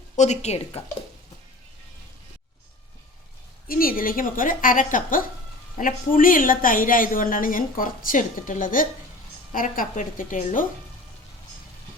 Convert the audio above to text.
ഒതുക്കിയെടുക്കാം. ഇനി ഇതിലേക്ക് നമുക്കൊരു അരക്കപ്പ് നല്ല പുളിയുള്ള തൈരായതുകൊണ്ടാണ് ഞാൻ കുറച്ചെടുത്തിട്ടുള്ളത്, അരക്കപ്പ് എടുത്തിട്ടേ ഉള്ളൂ.